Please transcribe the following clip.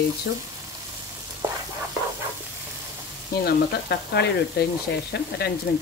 വേവിച്ചു. ഇനി നമുക്ക് തക്കാളി ഇട്ടതിന് ശേഷം ഒരു 5 മിനിറ്റ്.